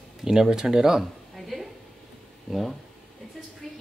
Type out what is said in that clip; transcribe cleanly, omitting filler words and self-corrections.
You never turned it on. I did? No. It says preheat.